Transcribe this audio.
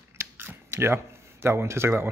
Yeah, that one tastes like that one.